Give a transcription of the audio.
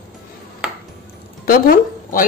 तब हम ऑयल।